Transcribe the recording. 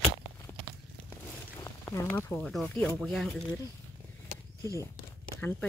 ย่างมาพ้อดอกเดียวบ่อย่างเออเด้ ที่เหลือหันไป